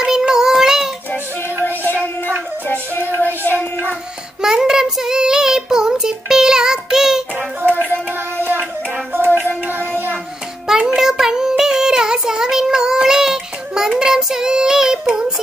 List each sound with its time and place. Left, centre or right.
0.0 s child singing: centre
2.6 s music: left
4.4 s child singing: centre
7.6 s music: right
9.7 s child singing: right
11.0 s child singing: centre